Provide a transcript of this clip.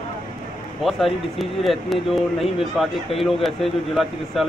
बहुत सारी डिसीज रहती हैं जो नहीं मिल पाती। कई लोग ऐसे जो जिला चिकित्सालय।